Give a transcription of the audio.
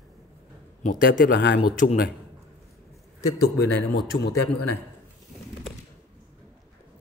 Một tép tiếp là hai, một chung này. Tiếp tục bên này là một chung một tép nữa này.